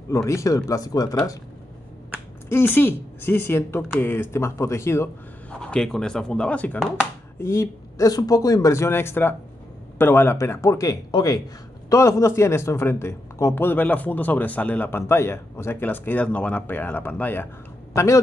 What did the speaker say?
Lo rígido del plástico de atrás. Y sí siento que esté más protegido que con esta funda básica, ¿no? Y es un poco de inversión extra, pero vale la pena. ¿Por qué? Ok, todas las fundas tienen esto enfrente. Como puedes ver, la funda sobresale de la pantalla, o sea que las caídas no van a pegar en la pantalla. También lo